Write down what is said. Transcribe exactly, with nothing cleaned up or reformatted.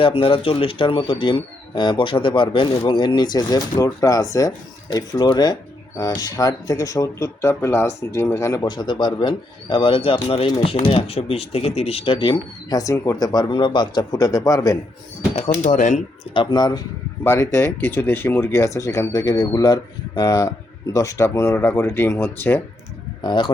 আপনারা চল্লিশটার মতো ডিম বসাতে পারবেন এবং এর নিচে যে ফ্লোরটা আছে, এই ফ্লোরে ষাট থেকে সত্তরটা প্লাস ডিম এখানে বসাতে পারবেন। এবারে যে আপনার এই মেশিনে একশো বিশ থেকে তিরিশটা ডিম হ্যাচিং করতে পারবেন বা বাচ্চা ফুটাতে পারবেন। এখন ধরেন আপনার বাড়িতে কিছু দেশি মুরগি আছে, সেখান থেকে রেগুলার দশটা পনেরোটা করে ডিম হচ্ছে। এখন।